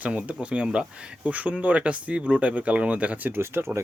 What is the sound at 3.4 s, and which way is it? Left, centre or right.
Speech, right.